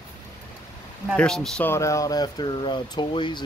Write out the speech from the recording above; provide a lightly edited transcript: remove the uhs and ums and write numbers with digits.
Here's some sought out after toys.